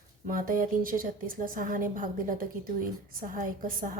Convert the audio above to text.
मग आता या 336ला 6ने भाग दिला तर किती होईल? 6 एक 6.